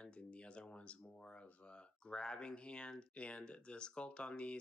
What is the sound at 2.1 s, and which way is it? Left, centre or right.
Speech, centre.